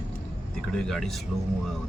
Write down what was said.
तिकडे गाडी स्लो.